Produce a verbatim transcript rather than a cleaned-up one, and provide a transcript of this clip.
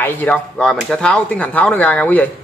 Gì đâu. Rồi mình sẽ tháo, tiến hành tháo nó ra nha quý vị.